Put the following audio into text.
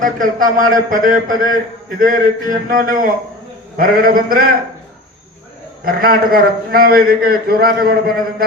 ಕೆಲಸ ಮಾಡಿ ಪದೇ ಪದೇ ಇದೇ ರೀತಿಯನ್ನು ನೀವು ಹೊರಗಡೆ ಬಂದ್ರೆ ಕರ್ನಾಟಕ ರಕ್ಷಣಾ ವೇದಿಕೆ ಶಿವರಾಮೇಗೌಡ ಬಣದಿಂದ.